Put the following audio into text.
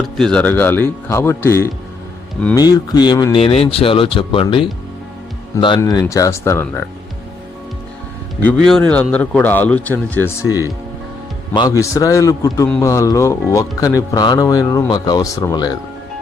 నివృత్తి జరగాలి. కాబట్టి మీకు నేనేం చేయాలో చెప్పండి, దాన్ని నేను చేస్తానన్నాడు. గిబియోనీయులందరూ కూడా ఆలోచన చేసి, మాకు ఇశ్రాయేలు కుటుంబాల్లో ఒక్కని ప్రాణమైనను మాకు అవసరం లేదు.